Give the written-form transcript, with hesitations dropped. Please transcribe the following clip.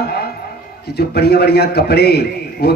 कि जो बढ़िया बढ़िया कपड़े वो।